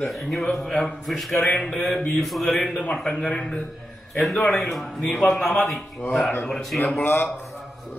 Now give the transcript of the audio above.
ഇനി fish curry ഉണ്ട്, beef കറി ഉണ്ട്, മട്ടൻ കറി ഉണ്ട്, എന്ത് വേണമെങ്കിലും നീ വന്നാ മതി. കുറച്ച് നമ്മളെ.